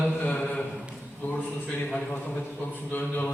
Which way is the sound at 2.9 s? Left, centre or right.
Left.